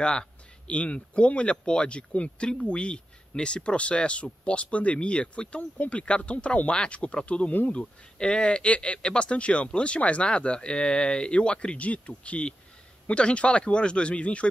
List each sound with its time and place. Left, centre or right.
0.0 s speech: left
0.7 s speech: left